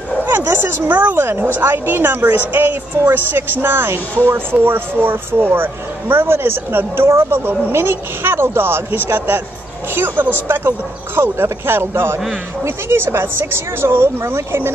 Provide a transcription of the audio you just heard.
And this is Merlin, whose ID number is A4694444. Merlin is an adorable little mini cattle dog. He's got that cute little speckled coat of a cattle dog. We think he's about 6 years old. Merlin came in